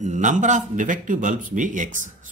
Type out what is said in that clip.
Number of defective bulbs be X.